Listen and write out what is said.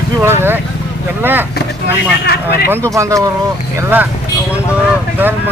ಒಳಗೆ ಎಲ್ಲ ನಮ್ಮ ಬಂಧು ಬಾಂಧವರು ಎಲ್ಲ ಒಂದು ಧರ್ಮ.